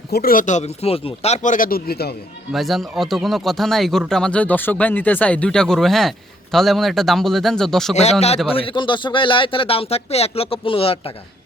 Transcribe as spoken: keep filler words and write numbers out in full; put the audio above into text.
খুঁটুর হতে হবে মজবুত, তারপরে গিয়ে দুধ নিতে হবে। ভাইজান অত কোনো কথা নাই, এই গরুটা আমার যদি দর্শক ভাই নিতে চাই দুইটা গরু, হ্যাঁ, তাহলে এমন একটা দাম বলে দেন যে দর্শক ভাই যেন নিতে পারে। এক আর দুই যদি কোন দর্শক ভাই লাই তাহলে দাম থাকবে এক লক্ষ পনেরো হাজার টাকা।